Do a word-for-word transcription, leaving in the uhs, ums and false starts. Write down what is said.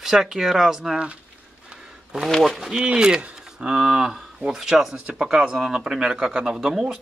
Всякие разные. Вот. И э, вот в частности показано, например, как она в дому.